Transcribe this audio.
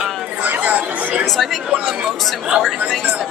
So I think one of the most important things that